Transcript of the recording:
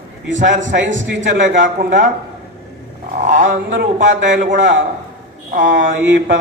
ఈసారి సైన్స్ టీచర్లే కాకుండా అందరూ ఉపాధ్యాయులు కూడా ఈ.